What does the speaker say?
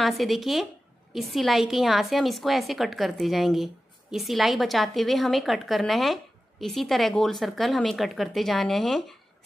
यहाँ से देखिए, इस सिलाई के यहाँ से हम इसको ऐसे कट करते जाएंगे। ये सिलाई बचाते हुए हमें कट करना है। इसी तरह गोल सर्कल हमें कट करते जाना है।